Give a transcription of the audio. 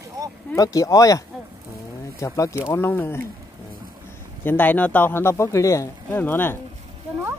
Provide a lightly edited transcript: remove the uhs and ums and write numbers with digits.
Bao kỳ ó ya. Cho bao kỳ ó nông nè. Hiện tại nó tao hắn tao bao kỳ liền nó nè.